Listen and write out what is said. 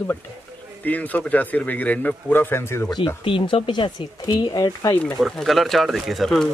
दुपट्टे। 385 रुपए की रेंज में पूरा फैंसी दुपट्टा। 385, 385 में। और कलर चार्ट देखिए सर।